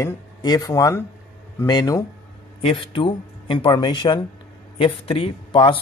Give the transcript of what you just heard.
F1 menu, F2 information, F3 pass.